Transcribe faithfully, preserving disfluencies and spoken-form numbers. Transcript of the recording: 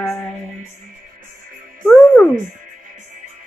Woo!